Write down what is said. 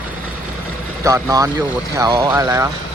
จอดนอนอยู่แถวอะไรวะ